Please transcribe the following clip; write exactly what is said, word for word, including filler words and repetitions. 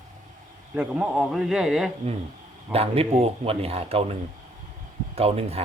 แล้วก็มาออกเรื่อยๆเด้ อืมดังนี่ปูงวันนี้หาเก้าหนึ่งเก้าหนึ่งหา